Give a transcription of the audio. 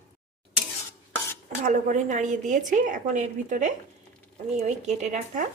ভালো করে নাড়িয়ে দিয়েছি। এখন এর ভিতরে আমি ওই কেটে রাখা।